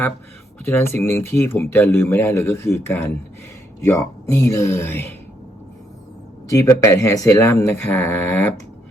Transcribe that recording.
เพราะฉะนั้นสิ่งหนึ่งที่ผมจะลืมไม่ได้เลยก็คือการ เหยาะนี่เลย G88 Hair Serum นะครับ